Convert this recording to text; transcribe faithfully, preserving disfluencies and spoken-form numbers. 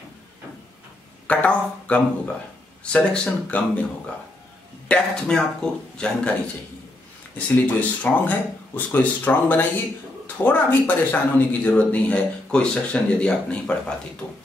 Cut off कम होगा, selection कम में होगा, डेप्थ में आपको जानकारी चाहिए, इसलिए जो स्ट्रांग है उसको स्ट्रांग बनाइए। थोड़ा भी परेशान होने की जरूरत नहीं है कोई सेक्शन यदि आप नहीं पढ़ पाते तो।